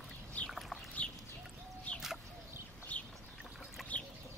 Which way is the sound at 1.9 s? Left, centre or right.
Left.